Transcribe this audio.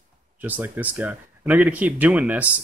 Just like this guy. And I'm going to keep doing this.